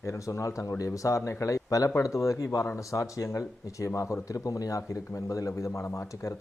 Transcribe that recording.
ஏன்னு சொன்னால் தங்களுடைய விசாரணைகளை பலப்படுத்துவதற்கு இவ்வாறான சாட்சியங்கள் நிச்சயமாக ஒரு திருப்புமுனையாக இருக்கும் என்பதில் விதமான மாற்று கருத்து.